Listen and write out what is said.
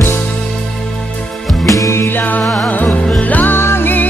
Kamilah pelangi.